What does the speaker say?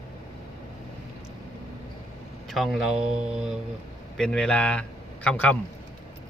ช่องเรา เป็นเวลาค่ำๆ